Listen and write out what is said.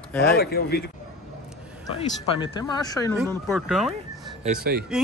É. Fala que é o vídeo. Então é isso, pai. Meter marcha aí no portão e... É isso aí.